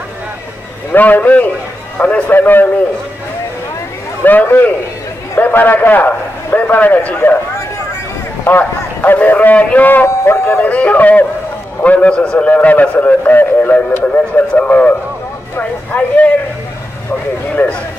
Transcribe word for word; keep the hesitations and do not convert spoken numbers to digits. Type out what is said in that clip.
Noemí, ¿dónde está Noemí? Noemí, ven para acá, ven para acá, chica. Ah, ah, me regañó porque me dijo cuándo se celebra la, cele- eh, la independencia de El Salvador. Ayer. Ok, diles.